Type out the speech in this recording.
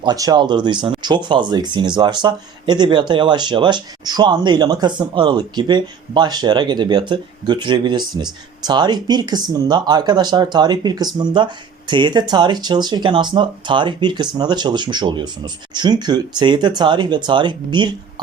Açığa aldırdıysanız, çok fazla eksiğiniz varsa edebiyata yavaş yavaş, şu an değil ama Kasım Aralık gibi başlayarak edebiyatı götürebilirsiniz. Tarih bir kısmında arkadaşlar, tarih bir kısmında TYT tarih çalışırken aslında tarih bir kısmına da çalışmış oluyorsunuz. Çünkü TYT tarih ve tarih 1